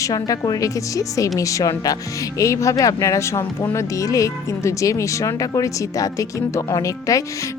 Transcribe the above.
মিশ্রণটা করে রেখেছি সেই মিশ্রণটা এইভাবে আপনারা সম্পূর্ণ দিলে কিন্তু যে মিশ্রণটা করেছি তাতে কিন্তু অনেকটাই।